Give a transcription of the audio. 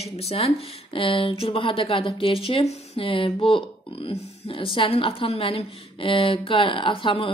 Eşitmisən? Gülbahar da qayıdıb deyir ki, bu sənin atan mənim atamı.